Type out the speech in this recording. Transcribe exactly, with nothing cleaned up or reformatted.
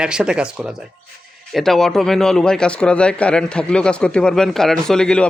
একসাথে কাজ করা যায়। এটা অটো ম্যানুয়াল উভয় কাজ করা যায়। কারেন্ট থাকলেও কাজ করতে পারবেন, কারেন্ট চলে গেলেও।